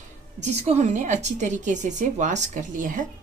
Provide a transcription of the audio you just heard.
जिसको हमने अच्छी तरीके से इसे वॉश कर लिया है।